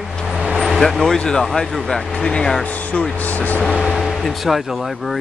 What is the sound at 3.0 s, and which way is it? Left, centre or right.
Speech, left.